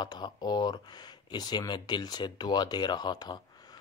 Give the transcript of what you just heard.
था और इसे मैं दिल से दुआ दे रहा था।